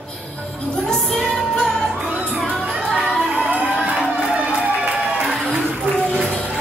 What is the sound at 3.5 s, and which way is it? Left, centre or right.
Run, right.